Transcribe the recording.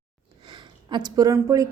आज पुरणपोळी.